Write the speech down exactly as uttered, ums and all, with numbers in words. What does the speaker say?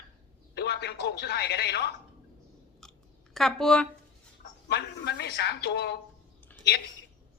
หรือว่าเป็นโค้งสุดท้ายก็ได้เนาะ ค่ะปู มันมันมีสามตัวเอส